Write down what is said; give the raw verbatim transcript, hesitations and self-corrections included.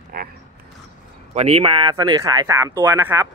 อ่ะ วันนี้มาเสนอขาย สาม ตัวนะครับ